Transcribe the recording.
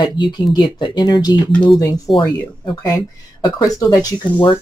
You can get the energy moving for you, okay? A crystal that you can work